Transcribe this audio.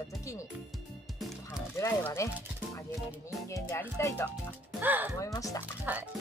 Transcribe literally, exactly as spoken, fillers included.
時にお花ぐらいはね、あげれる人間でありたいと思いました。はい。